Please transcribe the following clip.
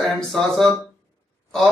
And साथ साथ।